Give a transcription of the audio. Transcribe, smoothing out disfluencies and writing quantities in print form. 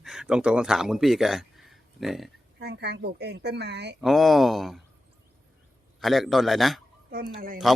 ต้องถามคุณพี่แก นี่ ข้างทางปลูกเองต้นไม้ อ๋อ เขาเรียกต้นอะไรนะ ต้นอะไรนะ